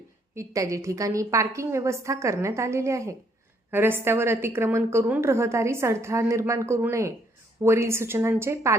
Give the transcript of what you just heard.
इत्यादी ठिकाणी पार्किंग व्यवस्था करण्यात आलेली आहे. रस्त्यावर अतिक्रमण करून रहदारीस अडथळा निर्माण करू नये. वरील सूचनांचे पालन.